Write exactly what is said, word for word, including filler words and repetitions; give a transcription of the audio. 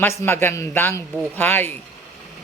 Mas magandang buhay.